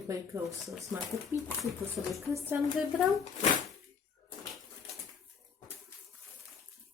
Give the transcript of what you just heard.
Bake Rose o smaku pizzy, to sobie Krystian wybrał.